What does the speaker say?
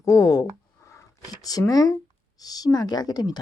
기침을 심하게 하게 됩니다.